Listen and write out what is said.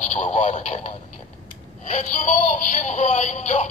To a rider kick.